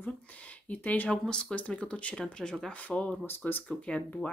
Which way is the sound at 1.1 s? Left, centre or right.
Centre.